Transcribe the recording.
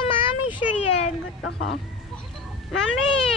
Mami, siya gusto ko. Mami!